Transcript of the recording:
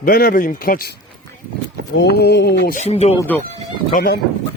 Ben ebeyim, kaç. Oo, şimdi oldu. Tamam.